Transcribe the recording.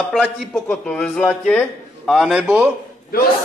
Zaplatí pokutu ve zlatě, anebo.